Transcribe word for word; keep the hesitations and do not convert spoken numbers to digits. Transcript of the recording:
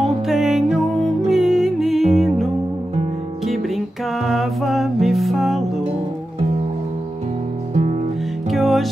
Ontem um menino que brincava me falou que hoje.